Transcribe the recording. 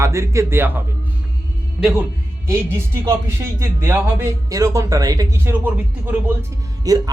তাদেরকে দেয়া হবে। দেখুন, এই ডিস্ট্রিক্ট অফিসেই যে দেয়া হবে এরকমটা না, এটা কিসের উপর ভিত্তি করে বলছি, এর